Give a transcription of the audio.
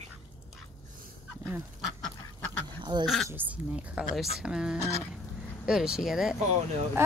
Yeah. All those juicy night crawlers coming out. Oh, did she get it? Oh, no.